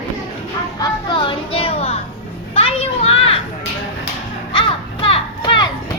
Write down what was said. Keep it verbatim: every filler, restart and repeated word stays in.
아빠 언제 와? 빨리 와! 아빠, 빨리.